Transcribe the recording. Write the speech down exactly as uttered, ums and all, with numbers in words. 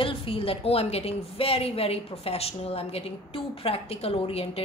Feel that, oh, I'm getting very, very professional, I'm getting too practical oriented.